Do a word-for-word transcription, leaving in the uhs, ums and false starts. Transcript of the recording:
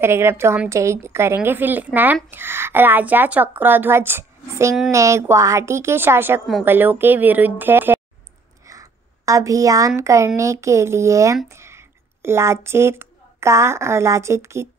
Paragraph जो हम change करेंगे। फिर लिखना है, राजा चक्रध्वज सिंह ने गुवाहाटी के शासक मुगलों के विरुद्ध अभियान करने के लिए लाचित का लाचित की।